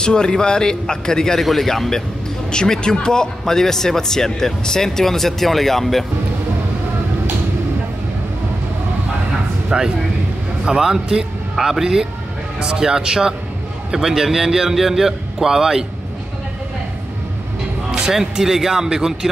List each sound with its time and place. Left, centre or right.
0.0 s a man's voice: centre
1.4 s a man's voice: centre
9.7 s a man's voice: centre
17.9 s a man's voice: centre